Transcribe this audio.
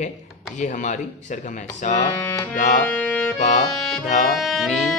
ये हमारी सरगम है। सा गा पा धा नी।